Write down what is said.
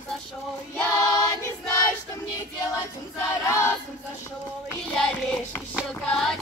Зашел. Я не знаю, что мне делать, ум за разум зашел, или орешки щелкать.